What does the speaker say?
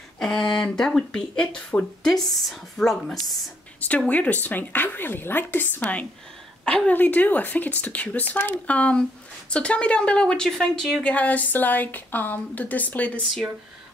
And that would be it for this Vlogmas. It's the weirdest thing. I really like this thing. I really do. I think it's the cutest thing. So tell me down below what you think. Do you guys like the display this year?